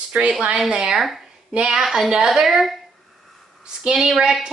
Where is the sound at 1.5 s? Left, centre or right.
Centre.